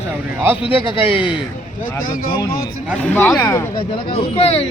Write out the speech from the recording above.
असू दे का काही? मग असू दे का काही, त्याला काय होतं?